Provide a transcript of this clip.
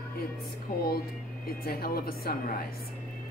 It's called It's a Hell of a Sunrise.